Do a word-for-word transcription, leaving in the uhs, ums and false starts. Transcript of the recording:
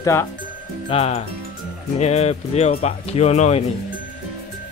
Nah, ini beliau Pak Giono ini.